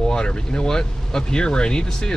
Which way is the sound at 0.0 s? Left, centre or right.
Centre.